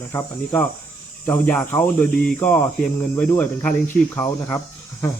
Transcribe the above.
นะครับ อันนี้ก็ จะหย่าเขาโดยดีก็เตรียมเงินไว้ด้วยเป็นค่าเลี้ยงชีพเขานะครับ